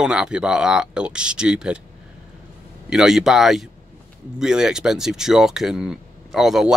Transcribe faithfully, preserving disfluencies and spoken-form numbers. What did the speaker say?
Not happy about that. It looks stupid. You know, you buy really expensive truck and all the